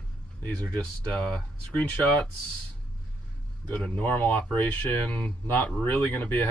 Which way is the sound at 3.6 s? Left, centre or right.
Left.